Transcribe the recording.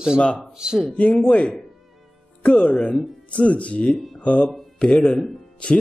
对吗？是。因为个人自己和别人其